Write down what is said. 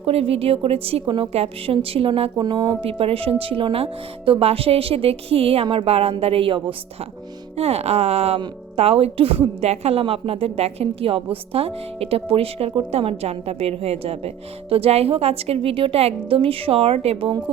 করে ভিডিও করেছি, কোনো ক্যাপশন ছিল না, কোনো প্রিপারেশন ছিল না। তো বাসায় এসে দেখি আমার বারান্দার এই অবস্থা। হ্যাঁ, তাও একটু দেখালাম আপনাদের, দেখেন কি অবস্থা। এটা পরিষ্কার করতে আমার জানটা বের হয়ে যাবে। তো যাই হোক, আজকের ভিডিওটা একদমই শর্ট এবং খুব